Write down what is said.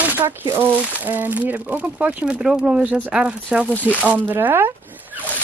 Een zakje ook. En hier heb ik ook een potje met droogbloemen. Dus dat is aardig hetzelfde als die andere.